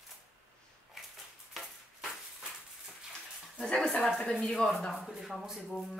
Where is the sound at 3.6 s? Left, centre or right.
Centre.